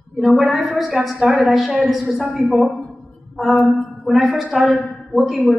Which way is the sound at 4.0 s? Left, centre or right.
Centre.